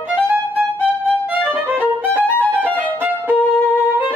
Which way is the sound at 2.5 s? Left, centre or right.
Right.